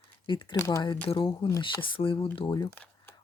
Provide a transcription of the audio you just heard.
Відкривають дорогу на щасливу долю.